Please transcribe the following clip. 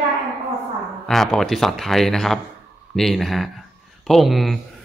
ประวัติศาสตร์ไทยนะครับ นี่นะฮะพระองค์